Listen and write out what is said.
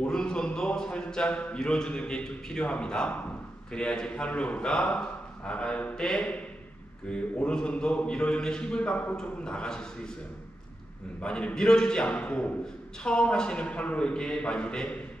오른손도 살짝 밀어주는 게 좀 필요합니다. 그래야지 팔로우가 나갈 때 그 오른손도 밀어주는 힘을 받고 조금 나가실 수 있어요. 만일에 밀어주지 않고 처음 하시는 팔로우에게 만일에